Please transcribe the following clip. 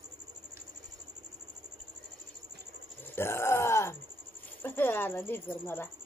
आला ढेकर मला.